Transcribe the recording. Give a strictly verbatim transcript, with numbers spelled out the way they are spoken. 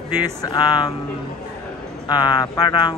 This um uh, parang.